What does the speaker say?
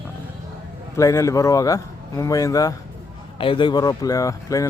ಪ್ಲೈನಲ್ಲಿ ಬರುವಾಗ, ಮುಂಬೈಯಿಂದ ಅಯೋಧ್ಯೆಗೆ ಬರುವ ಪ್ಲೇನಲ್ಲಿ.